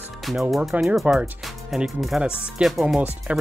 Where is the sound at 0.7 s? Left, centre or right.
Right.